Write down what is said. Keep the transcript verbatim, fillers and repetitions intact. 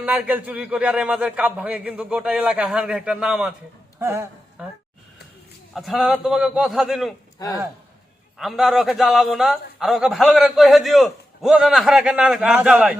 নারকেল চুরি করে আর এমাজের কাপ ভাঙে, কিন্তু গোটা এলাকায় হার একটা নাম আছে। হ্যাঁ? আচ্ছা দাদা, তোমাকে কথা দিনু, আমরা আর ওকে জ্বালাবো না, আর ওকে ভালো করে কহে দিও ও জানা হারাকে না আর জ্বালাই।